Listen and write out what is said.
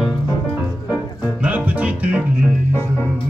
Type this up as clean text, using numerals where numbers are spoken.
Ma petite église.